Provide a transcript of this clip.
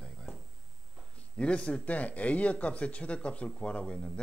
이거야. 이랬을 때 A의 값의 최대값을 구하라고 했는데.